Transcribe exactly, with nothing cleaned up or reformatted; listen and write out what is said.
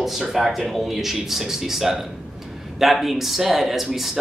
Surfactant only achieved sixty-seven. That being said, as we studied